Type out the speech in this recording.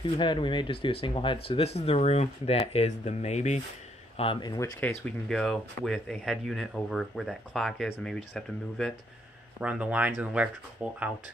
Two head, we may just do a single head. So this is the room that is the maybe, in which case we can go with a head unit over where that clock is and maybe just have to move it. Run the lines and electrical out.